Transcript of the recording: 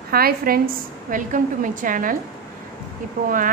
Hi friends, welcome to my channel. இப்போது